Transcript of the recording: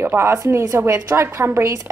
Bars, and these are with dried cranberries,